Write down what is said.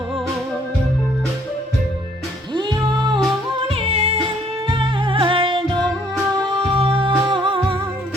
비 오는 날도.